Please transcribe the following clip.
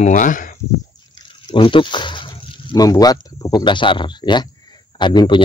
Semua untuk membuat pupuk dasar ya. Admin punya.